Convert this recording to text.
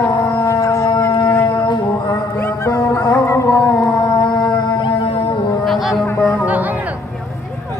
Allahu Akbar, Allahu Akbar.